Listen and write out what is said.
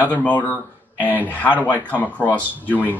Another motor, and how do I come across doing